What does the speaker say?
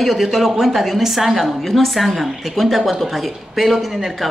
Dios te lo cuenta, Dios no es zángano, Dios no es zángano. Te cuenta cuánto pelo tiene en el cabello.